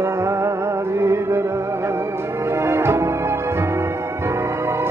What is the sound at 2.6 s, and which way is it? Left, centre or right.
Music, right.